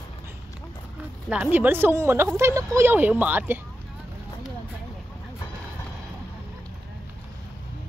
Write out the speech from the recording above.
Làm gì mà nó sung mà nó không thấy nó có dấu hiệu mệt vậy.